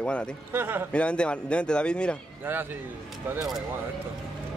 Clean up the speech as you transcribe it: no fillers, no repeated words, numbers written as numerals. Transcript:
Marihuana, tío. Mira, vente, vente, David, mira. Ya, sí, parece marihuana esto.